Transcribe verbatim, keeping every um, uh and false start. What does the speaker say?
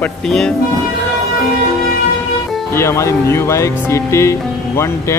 पट्टी है। ये हमारी new bike C T one ten.